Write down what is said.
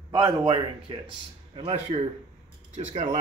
Buy the wiring kits. Unless you're just got a lot.